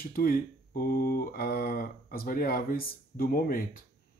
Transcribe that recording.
Substituir as variáveis do momento.